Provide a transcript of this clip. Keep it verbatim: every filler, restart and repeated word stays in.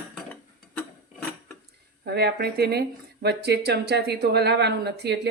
હવે આપણે તેને વચ્ચે ચમચાથી તો હલાવવાનું નથી, એટલે.